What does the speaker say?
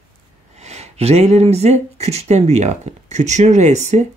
R'lerimizi küçükten büyüğe bakın. Küçüğün R'si.